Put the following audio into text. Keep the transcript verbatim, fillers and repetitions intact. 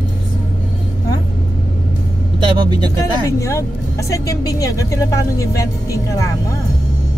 Ha? Hindi tayo mabinyag ka ta. Binyag. Aside kang binyag, at tila pa anong event king Karama.